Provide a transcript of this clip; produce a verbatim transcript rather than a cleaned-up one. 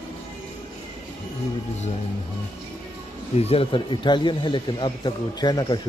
ये भी डिज़ाइन है। ये ज़्यादातर इटालियन है, लेकिन अब तक वो चाइना का।